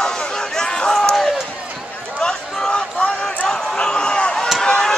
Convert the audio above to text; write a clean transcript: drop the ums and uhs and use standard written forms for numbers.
Don't screw up, Potter! Don't screw up!